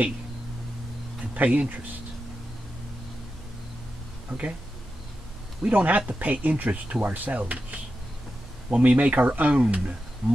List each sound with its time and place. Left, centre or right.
1.3 s speech: right
4.3 s speech: right
5.7 s speech: right